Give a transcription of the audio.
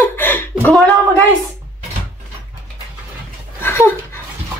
Gumalaw pa, guys.